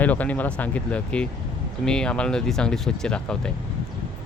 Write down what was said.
काही लोकांनी मला सांगितलं की तुम्ही आम्हाला नदी चांगली स्वच्छ दाखवताय.